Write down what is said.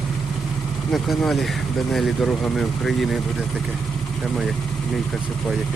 На каналі Бенелі "Дорогами України" буде таке тема, як мийка цепа, як.